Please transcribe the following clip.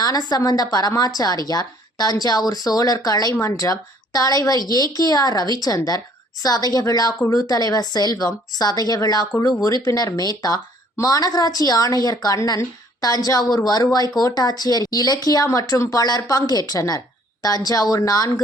ஞானசம்பந்த பரமாச்சாரியார், தஞ்சாவூர் சோழர் கலைமன்றம் தலைவர் AKR Ravichander, சதய விழா குழு தலைவர் செல்வம், சதய விழா குழு உறுப்பினர் மேத்தா, மாநகராட்சி ஆணையர் கண்ணன், தஞ்சாவூர் வருவாய் கோட்டாட்சியர் இலக்கியா மற்றும் பலர் பங்கேற்றனர். தஞ்சாவூர் 4.